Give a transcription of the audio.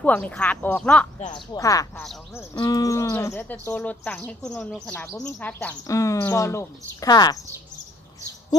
พ่วงนี่ขาดออกเนาะ จ้ะพวก ค่ะ ขาดออกเลย อืม เหลือแต่ตัวรถตั้งให้คุณนนท์ขนาดบ่มีขาตั้ง อืม บ่ล่ม ค่ะ